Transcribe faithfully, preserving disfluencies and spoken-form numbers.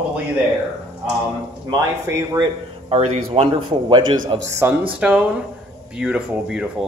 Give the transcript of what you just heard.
There. Um, my favorite are these wonderful wedges of sunstone. Beautiful, beautiful.